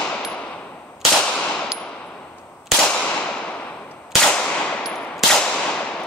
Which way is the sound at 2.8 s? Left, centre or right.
Centre.